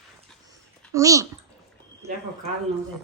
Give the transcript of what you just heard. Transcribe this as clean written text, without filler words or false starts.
ಯಾಕೋ ಕಾಲು ನೋವು.